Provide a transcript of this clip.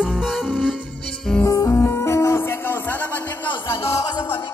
Quer causada, vai ter causada. Então, essa família.